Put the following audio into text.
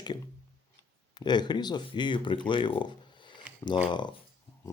Я їх різав і приклеював на.